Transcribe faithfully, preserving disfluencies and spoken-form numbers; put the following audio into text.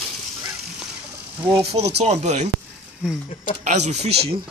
Well, for the time being, as we're fishing,